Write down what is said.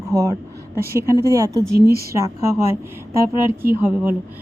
ঘর, তা সেখানে যদি এত জিনিস রাখা হয় তারপর আর কি হবে বলো।